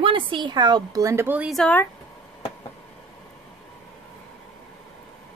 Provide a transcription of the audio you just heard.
Want to see how blendable these are.